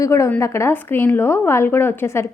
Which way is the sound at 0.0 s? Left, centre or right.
Left.